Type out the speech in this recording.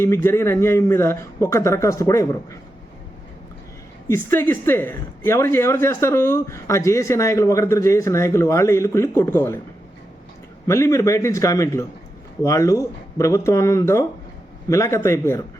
మీకు జరిగిన అన్యాయం మీద ఒక్క దరఖాస్తు కూడా ఇవ్వరు. ఇస్తే గిస్తే ఎవరు చేస్తారు? ఆ జేఏసీ నాయకులు, ఒకరిద్దరు జేఏసీ నాయకులు వాళ్ళే ఎలుకల్ని కొట్టుకోవాలి. మళ్ళీ మీరు బయట నుంచి కామెంట్లు, వాళ్ళు ప్రభుత్వంతో మిలాఖత్ అయిపోయారు.